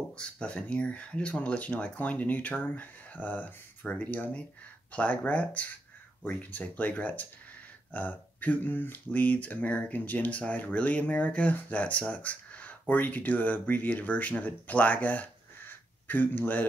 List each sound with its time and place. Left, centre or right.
0.1 s speech: centre